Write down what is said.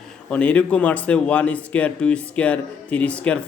মানে এরকম আসছে 1 square, 2 square, 3 square.